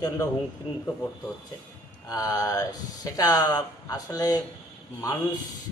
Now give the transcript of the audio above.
প্রচণ্ড হুমকির মুখে পড়তে হচ্ছে। সেটা আসলে মানুষ।